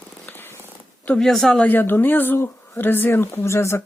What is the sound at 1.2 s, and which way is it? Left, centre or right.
Speech, centre.